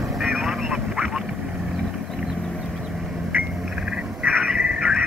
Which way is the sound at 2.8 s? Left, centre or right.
Centre.